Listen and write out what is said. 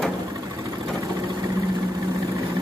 (no speech)